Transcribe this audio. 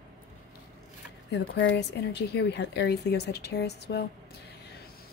We have Aquarius energy here. We have Aries, Leo, Sagittarius as well.